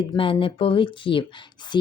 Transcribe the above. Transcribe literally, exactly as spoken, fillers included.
Від мене полетів. Всі.